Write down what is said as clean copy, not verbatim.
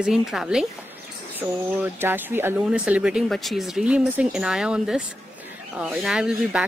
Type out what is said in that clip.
Busy in traveling, so Jashvi alone is celebrating, but she's really missing Inaya on this. Inaya will be back.